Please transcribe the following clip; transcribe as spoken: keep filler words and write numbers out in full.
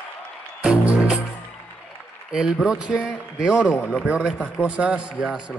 El broche de oro, lo peor de estas cosas, ya se lo